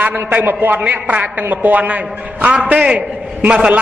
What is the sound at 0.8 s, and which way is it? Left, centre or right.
A man's voice, right.